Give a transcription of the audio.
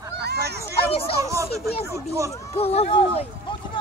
Они сами себе забили головой.